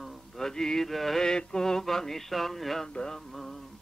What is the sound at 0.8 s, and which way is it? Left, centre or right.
Mantra, centre.